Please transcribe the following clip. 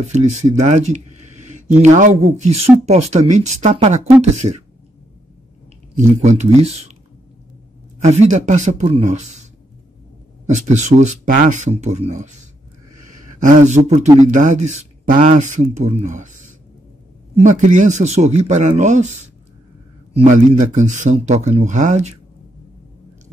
Felicidade em algo que supostamente está para acontecer. E enquanto isso, a vida passa por nós. As pessoas passam por nós. As oportunidades passam por nós. Uma criança sorri para nós, uma linda canção toca no rádio.